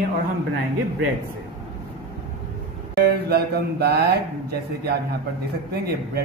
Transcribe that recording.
और हम बनाएंगे ब्रेड से। Welcome back. जैसे कि आप यहाँ पर देख सकते हैं कि ब्रेड।